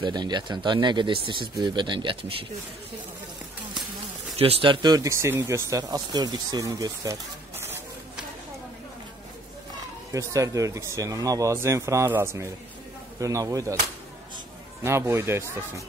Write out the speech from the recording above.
Bədən gətirin. Daha nə qədər istəyirsiniz böyük bədən gətirmişik. Göstər 4XL-ni göstər. Aç 4XL-ni göstər. Göstər 4XL-ni. Buna bax, Zenfran razmeri. Gör nə boydadır. Nə boyda istəsən.